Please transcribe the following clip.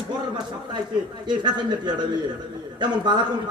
পরের বার সপ্তাহে এই ফ্যাশন টিয়াটা নিয়ে এমন বালা।